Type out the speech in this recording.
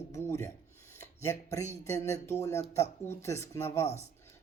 Буря, як прийде недоля та утиск на вас.